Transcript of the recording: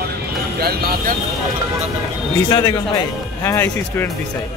Visa দেখবেন ভাই? হ্যাঁ হ্যাঁ, স্টুডেন্ট ভিসাই।